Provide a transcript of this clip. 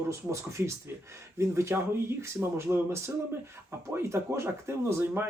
москофільстві. Він витягує їх всіма можливими силами, і також активно займається.